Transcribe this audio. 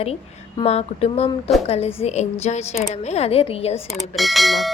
మరి మా కుటుంబంతో కలిసి ఎంజాయ్ చేయడమే అదే రియల్ సెలబ్రేషన్ మాకు.